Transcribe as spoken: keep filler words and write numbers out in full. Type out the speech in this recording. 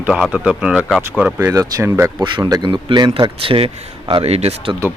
তো হাতাতে আপনারা কাজ করা পেয়ে যাচ্ছেন, ব্যাক পোর্শনটা কিন্তু প্লেন থাকছে। আর এই ড্রেসটার।